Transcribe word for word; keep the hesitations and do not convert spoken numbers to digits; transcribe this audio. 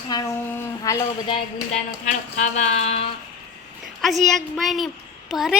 થાણું, હાલો બધા ગુંદાનો થાણો ખાવા. હજી એક બાઈની ભરે.